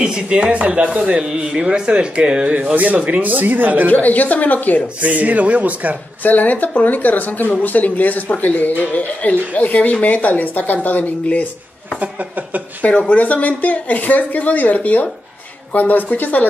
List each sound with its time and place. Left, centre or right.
0.0 s speech: centre
2.7 s speech: right
3.9 s speech: left
5.0 s speech: right
6.2 s speech: left
12.0 s speech: right
13.1 s speech: left